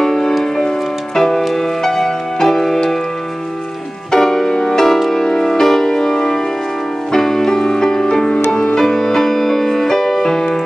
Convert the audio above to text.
(no speech)